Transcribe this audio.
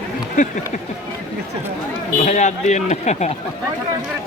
ভাই আর দিয়েন না।